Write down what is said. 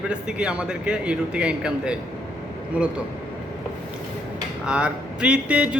থেকে আমাদেরকে ইউটিউব থেকে ইনকাম দেয় মূলত। আর ফ্রিতে।